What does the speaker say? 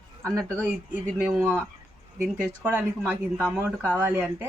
అన్నట్టుగా ఇది మేము దీన్ని తెచ్చుకోవడానికి మాకు ఇంత అమౌంట్ కావాలి అంటే.